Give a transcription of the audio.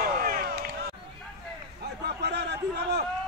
Hai cu apărarea, Dinamo!